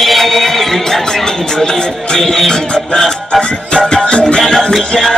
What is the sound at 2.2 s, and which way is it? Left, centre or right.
Music, centre.